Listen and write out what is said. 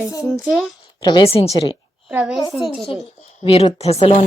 ప్రవేశించిరి. ప్రవేశించిరి. వీరు.